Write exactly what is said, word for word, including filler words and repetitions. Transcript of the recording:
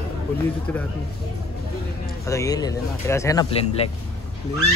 और ये जो तेरे हाथ में? हाँ, तो ये ले लेना, तेरे पास है ना प्लेन ब्लैक।